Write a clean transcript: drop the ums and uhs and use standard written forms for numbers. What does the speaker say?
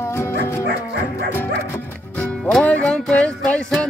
Oigan pues, paisanos.